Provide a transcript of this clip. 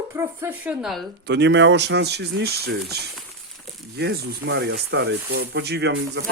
Professional. To nie miało szans się zniszczyć. Jezus Maria, stary, podziwiam za.